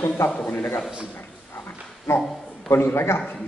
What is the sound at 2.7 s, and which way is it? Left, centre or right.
Speech, left.